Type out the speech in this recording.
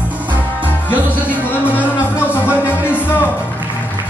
Yo no sé si podemos dar un aplauso fuerte a Cristo.